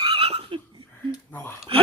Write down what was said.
나와.